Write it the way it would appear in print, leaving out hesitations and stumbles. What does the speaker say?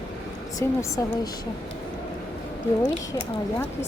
Ціни все вище і вищі, а якість.